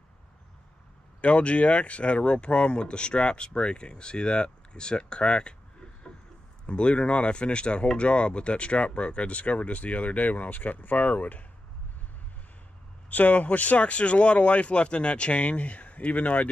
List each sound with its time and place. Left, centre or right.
1.2 s speech: left
13.1 s speech: left